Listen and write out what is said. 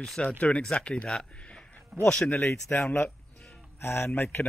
Doing exactly that, washing the leads down, look, and making